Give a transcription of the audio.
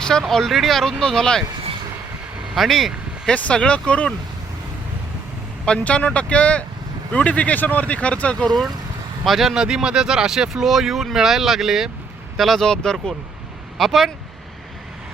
Already अरुंद झाला आहे आणि हे सगळं करून 95% ब्युटिफिकेशनवरती खर्च करून माझ्या नदीमध्ये जर असे फ्लो येऊन मिळायला लागले, त्याला जबाबदार कोण? आपण.